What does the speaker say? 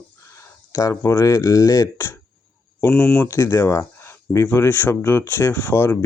তারপরে লেট, অনুমতি দেওয়া, বিপরীত শব্দ হচ্ছে।